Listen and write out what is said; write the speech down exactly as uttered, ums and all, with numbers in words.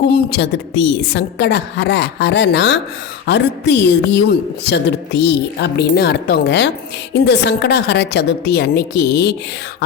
சதுர்த்தி. சங்கடஹர, ஹரனா அறுத்து எரியும் சதுர்த்தி அப்படின்னு அர்த்தங்க. இந்த சங்கடஹர சதுர்த்தி அன்னைக்கு.